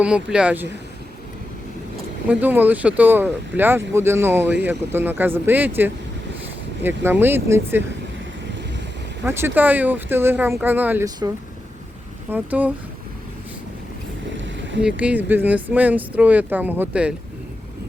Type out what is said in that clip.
Пляжі. Ми думали, що то пляж буде новий, як ото на Казбеті, як на Митниці. А читаю в телеграм-каналі, що а то якийсь бізнесмен строїть там готель.